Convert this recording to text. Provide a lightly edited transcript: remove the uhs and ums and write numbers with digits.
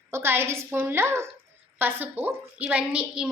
ఒక 5 స్పూన్ల పసుపు. ఇవన్నీ ఈ